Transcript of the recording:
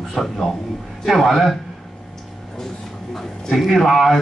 術勇，即係話咧整啲罅。